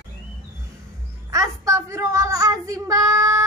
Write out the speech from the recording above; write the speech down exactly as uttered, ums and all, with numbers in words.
Astagfirullahalazim, Bang.